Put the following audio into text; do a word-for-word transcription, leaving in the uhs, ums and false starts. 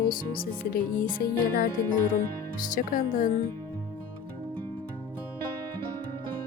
Olsun sizlere iyi seyirler diliyorum. Hoşça kalın.